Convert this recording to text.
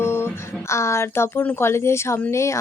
আর তপন কলেজের সামনে।